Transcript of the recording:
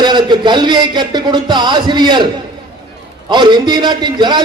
எனக்கு கல்வியை கற்றுக் கொடுத்த ஆசிரியர், அவர் இந்திய நாட்டின்.